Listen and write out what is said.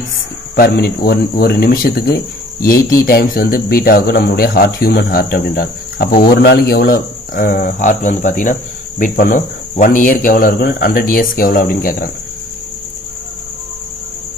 Per minute. ஒரு நிமிஷத்துக்கு 80 times வந்து பீட் ஆகும் நம்மளுடைய heart, human heart அப்படின்றாங்க. அப்போ ஒரு நாளைக்கு எவ்வளோ ஹார்ட் வந்து பார்த்தீங்கன்னா பீட் பண்ணும், 1 இயர்க்கு எவ்வளோ இருக்கும், 100 இயர்ஸ்க்கு எவ்வளோ அப்படின்னு கேட்குறாங்க.